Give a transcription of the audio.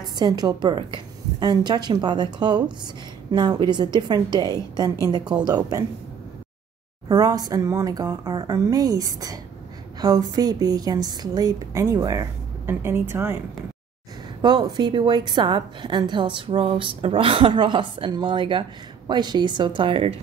Central Perk, and judging by the clothes, now it is a different day than in the cold open. Ross and Monica are amazed how Phoebe can sleep anywhere and anytime. Well, Phoebe wakes up and tells Ross and Monica why she is so tired.